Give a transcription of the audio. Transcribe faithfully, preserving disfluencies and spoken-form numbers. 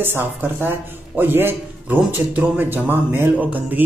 साफ करता है और यह रोम छिद्रों में जमा मैल और गंदगी।